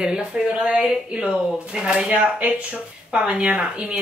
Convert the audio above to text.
En la freidora de aire y lo dejaré ya hecho para mañana. Y